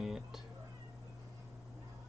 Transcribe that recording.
It.